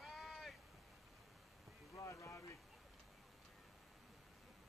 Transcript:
Good ride, Robbie.